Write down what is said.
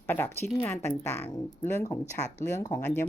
ประดับชิ้นงานต่างๆ เรื่องของฉัตรเรื่องของอัญ